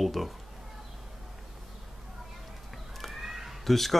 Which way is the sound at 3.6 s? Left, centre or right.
Centre.